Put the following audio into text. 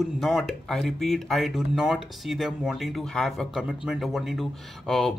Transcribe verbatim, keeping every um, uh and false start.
Not, I repeat, I do not see them wanting to have a commitment or wanting to uh,